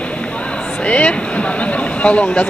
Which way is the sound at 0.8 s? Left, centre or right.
Left.